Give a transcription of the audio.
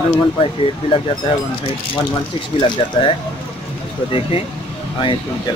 158 भी लग जाता है, 116 भी लग जाता है। इसको देखें, हाँ इसको।